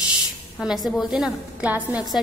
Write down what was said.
हम ऐसे बोलते हैं ना क्लास में अक्सर।